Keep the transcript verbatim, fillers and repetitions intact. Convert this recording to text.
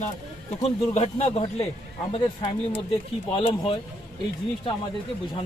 তখন দুর্ঘটনা ঘটলে আমাদের ফ্যামিলির মধ্যে কী প্রবলেম হয়, এই জিনিসটা আমাদেরকে বোঝানো।